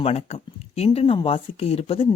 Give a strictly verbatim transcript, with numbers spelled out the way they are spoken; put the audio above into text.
வணக்கம். இன்று நாம் வாசிக்க இருப்பது.